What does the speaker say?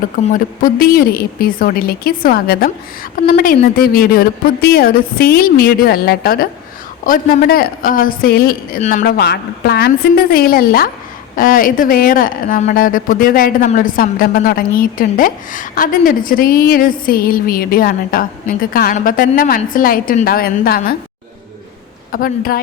എല്ലാവർക്കും ഒരു പുതിയൊരു എപ്പിസോഡിലേക്ക് സ്വാഗതം. അപ്പം നമ്മുടെ ഇന്നത്തെ വീഡിയോ ഒരു പുതിയ ഒരു സെയിൽ വീഡിയോ അല്ല കേട്ടോ. ഒരു നമ്മുടെ സെയിൽ, നമ്മുടെ പ്ലാന്റ്സിന്റെ സെയിലല്ല, ഇത് വേറെ നമ്മുടെ ഒരു പുതിയതായിട്ട് നമ്മളൊരു സംരംഭം തുടങ്ങിയിട്ടുണ്ട്. അതിന്റെ ഒരു ചെറിയൊരു സെയിൽ വീഡിയോ ആണ് കേട്ടോ. നിങ്ങൾക്ക് കാണുമ്പോൾ തന്നെ മനസ്സിലായിട്ടുണ്ടാവും എന്താണ്. അപ്പം ഡ്രൈ